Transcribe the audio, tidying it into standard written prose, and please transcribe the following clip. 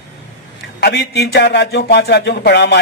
अभी 3-4 राज्यों, 5 राज्यों के परिणाम आए।